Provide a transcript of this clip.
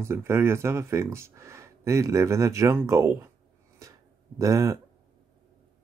And various other things. They live in a jungle. There.